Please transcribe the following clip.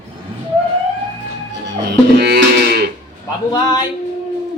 বাবু ভাই।